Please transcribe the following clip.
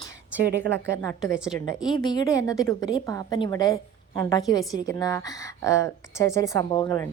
ചെടികളൊക്കെ നട്ടു വെച്ചിട്ടുണ്ട്. ഈ വീട് എന്നതിലുപരി പാപ്പൻ ഇവിടെ ഉണ്ടാക്കി വെച്ചിരിക്കുന്ന ചെറിയ ചെറിയ സംഭവങ്ങളുണ്ട്.